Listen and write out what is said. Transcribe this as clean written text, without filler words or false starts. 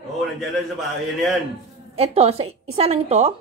Oo, nandiyan lang sa bahay na yan. Ito, isa lang ito?